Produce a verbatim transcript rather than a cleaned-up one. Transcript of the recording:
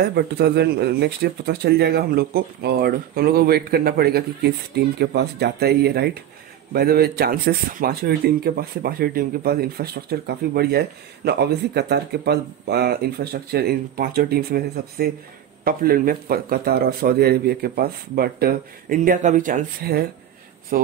है, but two thousand next year पता चल जाएगा हम लोग को और हम लोग को वेट करना पड़ेगा कि किस टीम के पास जाता है ये right. By the way chances पांचों टीम के पास है, पांचों टीम के पास इंफ्रास्ट्रक्चर काफ़ी बढ़िया है ना। ऑब्वियसली कतार के पास इंफ्रास्ट्रक्चर इन पांचों टीम्स में से सबसे टॉप लेवल में कतार और सऊदी अरेबिया के पास, बट इंडिया का भी चांस है। सो।